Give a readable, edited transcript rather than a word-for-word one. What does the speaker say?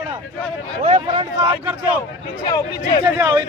ओए फ्रंट साफ कर दो, पीछे आओ, पीछे से आओ।